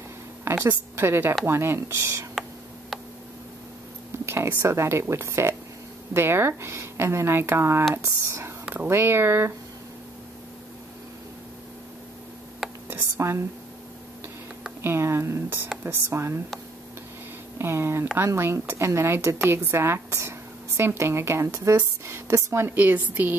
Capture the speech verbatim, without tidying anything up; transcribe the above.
I just put it at one inch. Okay, so that it would fit there. And then I got the layer, this one, and this one, and unlinked. And then I did the exact same thing again to this. This one is the